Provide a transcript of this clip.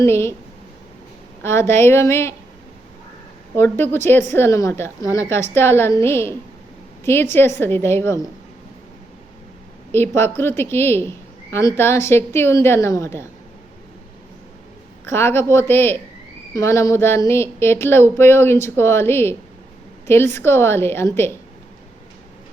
ఆ దైవమే ఒడ్డుకు చేరుస్తుంది అన్నమాట. మన కష్టాలన్నీ తీర్చేస్తుంది దైవము. ఈ ప్రకృతికి అంత శక్తి ఉంది అన్నమాట. కాకపోతే మనము దాన్ని ఎట్లా ఉపయోగించుకోవాలి తెలుసుకోవాలి అంతే.